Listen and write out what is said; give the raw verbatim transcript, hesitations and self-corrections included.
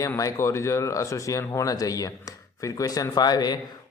माइकोरिजल association होना चाहिए। फिर क्वेश्चन फाइव है।